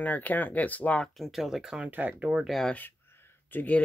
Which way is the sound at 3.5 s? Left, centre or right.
Left.